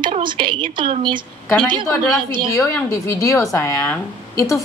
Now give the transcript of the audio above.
Terus kayak gitu loh, Miss. Jadi Karena itu adalah video yang di video, sayang. Itu.